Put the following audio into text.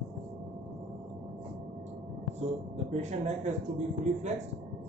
So the patient neck has to be fully flexed.